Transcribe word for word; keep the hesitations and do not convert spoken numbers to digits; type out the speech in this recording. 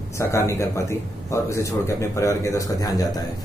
साकार नहीं कर पाती और उसे छोड़ के अपने परिवार के अंदर उसका ध्यान जाता है।